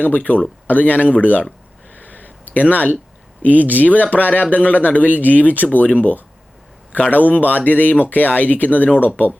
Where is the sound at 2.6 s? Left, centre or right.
Left.